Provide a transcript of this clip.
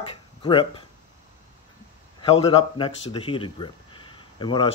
Grip, held it up next to the heated grip. And what I was